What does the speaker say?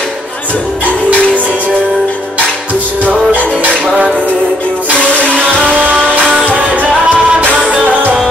जिंदगी से चल कुछ और भी मांगे, क्यों सोचना है जाना कहाँ।